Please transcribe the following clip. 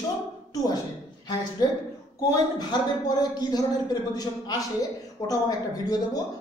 Two আসে। হ্যাঁ student, কোন ভার্বের পরে কি ধরনের প্রেপোজিশন আসে ওটাও আমি একটা ভিডিও দেবো।